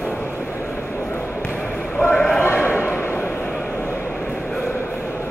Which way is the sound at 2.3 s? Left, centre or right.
Left.